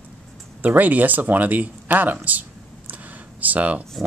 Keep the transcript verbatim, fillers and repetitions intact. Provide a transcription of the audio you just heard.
the radius of one of the atoms. So